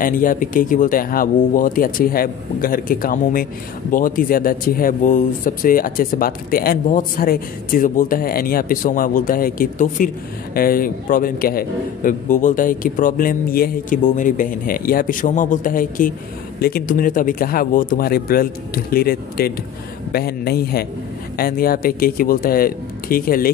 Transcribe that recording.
And यहाँ पे केकी बोलता है हाँ वो बहुत ही अच्छी है, घर के कामों में बहुत ही ज़्यादा अच्छी है, वो सबसे अच्छे से बात करते हैं एंड बहुत सारे चीज़ें बोलता है। एंड यहाँ पे सोमा बोलता है कि तो फिर प्रॉब्लम क्या है? वो बोलता है कि प्रॉब्लम ये है कि वो मेरी बहन है। यहाँ पे सोमा बोलता है कि लेकिन तुमने तो अभी कहा वो तुम्हारे ब्लड रिलेटेड बहन नहीं है। एंड यहाँ पे केकी बोलता है ठीक है।